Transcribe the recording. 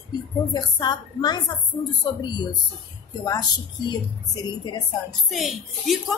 E conversar mais a fundo sobre isso, que eu acho que seria interessante. Sim, e como